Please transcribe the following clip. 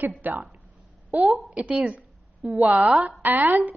It down. U, it is wa, and.